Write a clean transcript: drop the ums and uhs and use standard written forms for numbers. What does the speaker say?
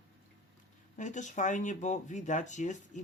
No i też fajnie, bo widać jest.